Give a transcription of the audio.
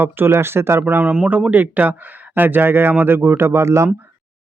সব চলে আসছে। তারপরে আমরা মোটামুটি একটা জায়গায় আমাদের গরুটা বাঁধলাম।